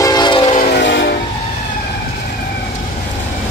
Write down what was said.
(no speech)